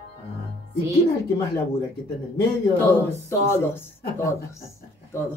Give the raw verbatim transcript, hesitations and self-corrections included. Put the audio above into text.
Ah, ¿Y quién es el que más labura? ¿El que está en el medio? Todos, todos, todos, todos.